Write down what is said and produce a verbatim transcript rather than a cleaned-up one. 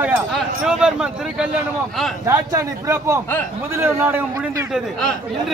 சிவபெருமான் திருக்கல்யாணமும் தாட்சாணி பிறப்பும் முதலில் நாடகம் முடிந்து விட்டது. இன்று.